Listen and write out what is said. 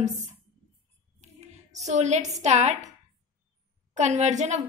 So let's start conversion of